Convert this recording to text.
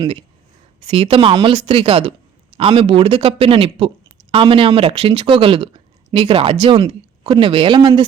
సీత మామూలు స్త్రీ కాదు. ఆమె బూడిద కప్పిన నిప్పు. ఆమెని ఆమె రక్షించుకోగలదు. నీకు రాజ్యం ఉంది. కొన్ని వేల మంది.